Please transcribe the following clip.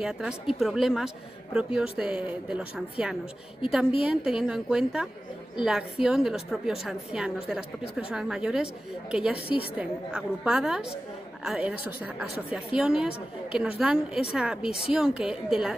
Geriatras y problemas propios de los ancianos. Y también teniendo en cuenta la acción de los propios ancianos, de las propias personas mayores que ya existen agrupadas en asociaciones que nos dan esa visión que